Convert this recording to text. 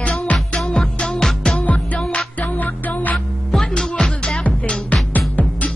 Don't want, don't want, don't want, don't want, don't want, don't want, don't want. What in the world is that thing?